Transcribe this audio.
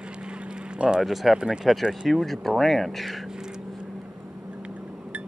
Well, I just happened to catch a huge branch.